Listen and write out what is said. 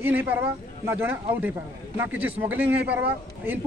In ହେଇପାରବା, ନା ଜଣେ ଆଉଟ୍ ହେଇପାରବା, ନା କିଛି ସ୍ମଗଲିଂ ହେଇପାରବା। ଇନପୁଟ୍।